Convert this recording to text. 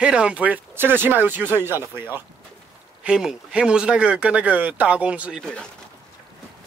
黑的很肥，这个起码有9成以上的肥啊。黑母，黑母是那个跟那个大公是一对的。